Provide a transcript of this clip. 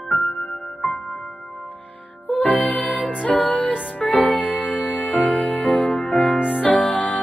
Winter, spring, summer.